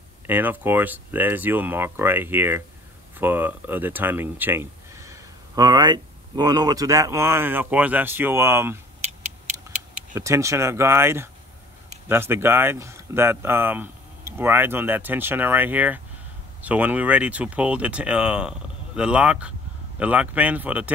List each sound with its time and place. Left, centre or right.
0.3 s speech: centre
9.0 s a sound: right
10.1 s speech: centre